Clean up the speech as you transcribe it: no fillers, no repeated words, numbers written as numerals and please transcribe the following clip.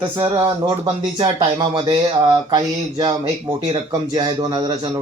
तर सर, नोटबंदीच्या टायमामध्ये काही ज्या एक मोठी रक्कम जी आहे 2000च्या.